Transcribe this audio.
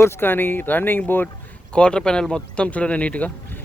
Doors కానీ, running board, quarter panel మొత్తం చూడండి నీట్గా.